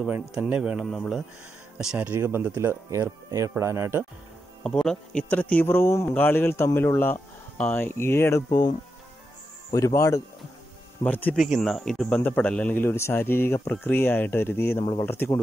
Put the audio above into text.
തന്നെ വേണം നമ്മൾ ശാരീരിക ബന്ധത്തിൽ ഏർപ്പെടാനായിട്ട്. അപ്പോൾ ഇത്ര തീവ്രവും പങ്കാളികൾ തമ്മിലുള്ള ഇഴയടുപ്പവും ഒരുപാട് വർദ്ധിപ്പിക്കുന്ന ഇത് ബന്ധപ്പെടൽ അല്ലെങ്കിൽ ഒരു ശാരീരിക പ്രക്രിയയായിട്ട് രതിയെ നമ്മൾ വളർത്തിക്കൊണ്ട്.